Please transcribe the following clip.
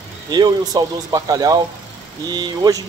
Eu e o saudoso Bacalhau. E hoje